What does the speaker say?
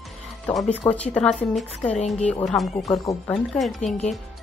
तो अब इसको अच्छी तरह से मिक्स करेंगे और हम कुकर को बंद कर देंगे।